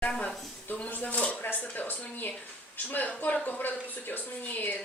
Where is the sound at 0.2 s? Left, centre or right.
Left.